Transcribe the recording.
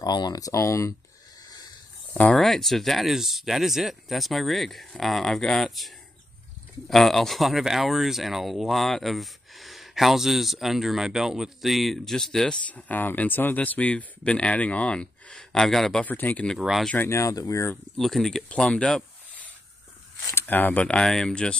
All on its own. All right, so that is it. That's my rig. I've got a lot of hours and a lot of houses under my belt with just this, and some of this we've been adding on. I've got a buffer tank in the garage right now that we're looking to get plumbed up, but I am just